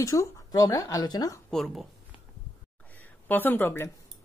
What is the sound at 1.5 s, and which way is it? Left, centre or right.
Speech, centre.